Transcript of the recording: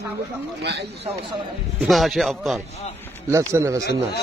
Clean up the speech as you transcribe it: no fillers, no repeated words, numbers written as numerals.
ماشي يا ابطال. لا تستنى بس الناس.